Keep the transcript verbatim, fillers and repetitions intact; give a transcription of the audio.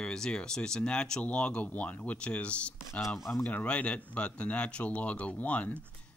zero. So it's a natural log of one, which is, um, I'm gonna write it, but the natural log of one.